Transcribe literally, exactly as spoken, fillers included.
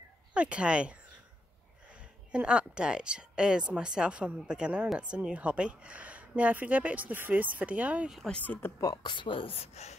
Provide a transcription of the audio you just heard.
Okay, an update. As myself, I'm a beginner and it's a new hobby. Now, if you go back to the first video, I said the box was